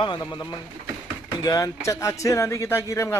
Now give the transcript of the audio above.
Banget teman-teman. Tinggal chat aja nanti kita kirim.